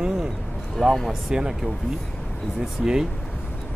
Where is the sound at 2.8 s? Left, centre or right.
Centre.